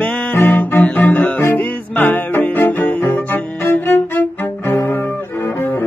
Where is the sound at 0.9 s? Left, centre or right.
Left.